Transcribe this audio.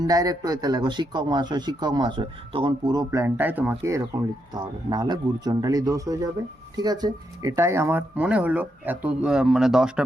Indirect ওয়েতে লেখো, শিক্ষক মহাশয় শিক্ষক মহাশয়, তখন পুরো প্ল্যানটাই তোমাকে এরকম লিখতে হবে, নাহলে গুরুচণ্ডালী দোষ হয়ে যাবে। ঠিক আছে, এটাই আমার মনে হলো। এত মানে 10টা।